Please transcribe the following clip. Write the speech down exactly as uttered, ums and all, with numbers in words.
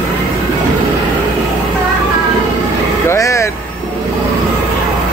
Go ahead.